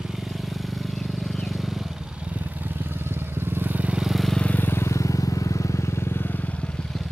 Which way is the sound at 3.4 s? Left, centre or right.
Right.